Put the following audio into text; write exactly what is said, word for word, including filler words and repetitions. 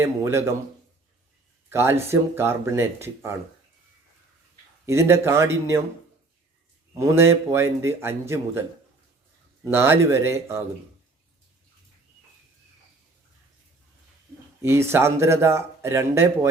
മൂലകം calcium carbonate ആണ്. ഇതിൻ്റെ കാഠിന്യം മൂന്ന് പോയിൻറ്റ് അഞ്ച് മുതൽ നാല് വരെ ആകുന്നു. ഈ സാന്ദ്രത രണ്ട്.